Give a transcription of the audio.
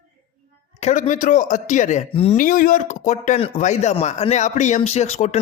ખેડૂત મિત્રો, અત્યારે New York cotton વાયદામાં અને આપણી એમસીએક્સ કોટન.